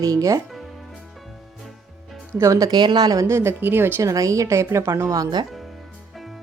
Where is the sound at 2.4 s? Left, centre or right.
Right.